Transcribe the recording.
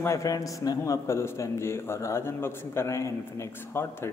My friends, मैं हूं आपका दोस्त MJ और आज अनबॉक्सिंग कर रहे हैं Infinix Hot 30।